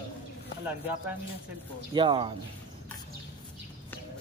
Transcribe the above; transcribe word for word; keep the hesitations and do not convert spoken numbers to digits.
Ala, hindi pa yung cellphone. Yan.